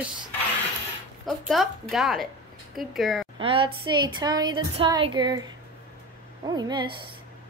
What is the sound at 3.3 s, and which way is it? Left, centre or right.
A woman's voice, centre.